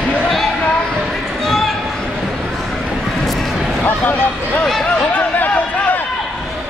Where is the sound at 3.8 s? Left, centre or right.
Left.